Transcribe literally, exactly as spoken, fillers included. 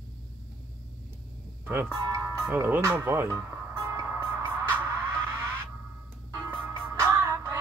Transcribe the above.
Oh, oh, what's my volume?